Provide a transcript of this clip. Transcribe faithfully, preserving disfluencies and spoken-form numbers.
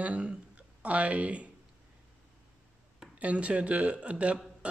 I enter the adapt.